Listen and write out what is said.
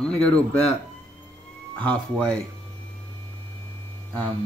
I'm going to go to about halfway.